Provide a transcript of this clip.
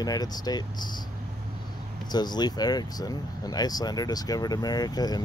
United States. It says Leif Erikson, an Icelander, discovered America in